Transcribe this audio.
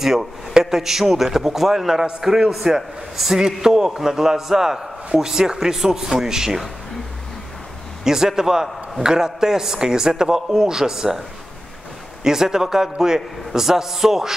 Это чудо, это буквально раскрылся цветок на глазах у всех присутствующих. Из этого гротеска, из этого ужаса, из этого как бы засохшего